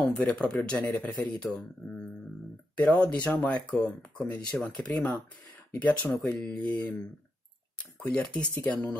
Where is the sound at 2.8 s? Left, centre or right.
Centre.